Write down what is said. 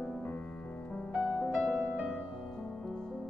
(no speech)